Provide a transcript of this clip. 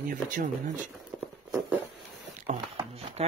Nie wyciągnąć. O, może tak.